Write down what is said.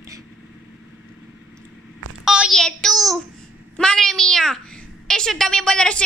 Oye, tú. Madre mía. Eso también podrá ser.